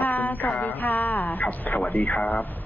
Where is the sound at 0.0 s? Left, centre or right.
Left.